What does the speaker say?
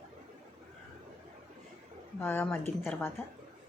బాగా మగ్గిన తర్వాత.